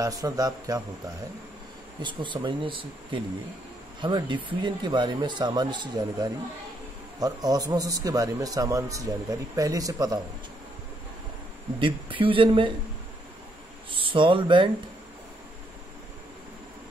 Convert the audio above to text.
निरासरण दाब क्या होता है, इसको समझने के लिए हमें डिफ्यूजन के बारे में सामान्य सी जानकारी और ऑस्मोसिस के बारे में सामान्य सी जानकारी पहले से पता होनी चाहिए। डिफ्यूजन में सॉल्वेंट।